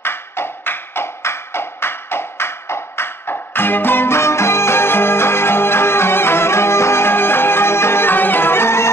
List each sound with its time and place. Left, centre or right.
0.0 s music: left